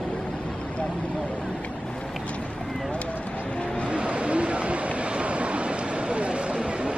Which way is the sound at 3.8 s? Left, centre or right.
Right.